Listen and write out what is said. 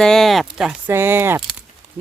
ซ่บจ้ะแซ่บ